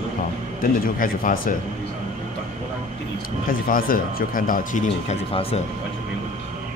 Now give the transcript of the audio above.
好，等等就开始发射，开始发射就看到705开始发射。完全没问题。